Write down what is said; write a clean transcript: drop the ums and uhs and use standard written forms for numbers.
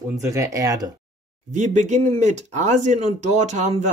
unserer Erde. Wir beginnen mit Asien und dort haben wir